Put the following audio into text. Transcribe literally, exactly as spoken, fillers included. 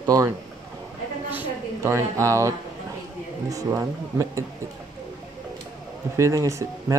Torn. Torn out. This one. The feeling is.